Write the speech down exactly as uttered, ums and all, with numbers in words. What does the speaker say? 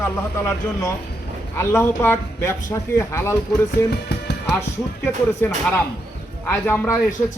আল্লাহ তালার জন্য। আল্লাহ পাক ব্যবসাকে হালাল করেছেন আর সুদকে করেছেন হারাম। আজ আমরা এসেছি।